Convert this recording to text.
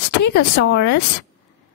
Stegosaurus.